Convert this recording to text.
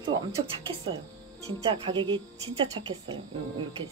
또 엄청 착했어요. 진짜 가격이 진짜 착했어요. 이렇게.